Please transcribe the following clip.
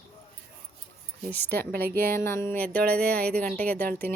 ಇಷ್ಟೇ. ಬೆಳಗ್ಗೆ ನಾನು ಎದ್ದೇಳೋದೇ 5 ಗಂಟೆಗೆ ಎದ್ದೇಳ್ತೀನಿ.